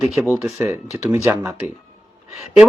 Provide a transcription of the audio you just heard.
দেখে বলতেছে যে তুমি জান্নাতি।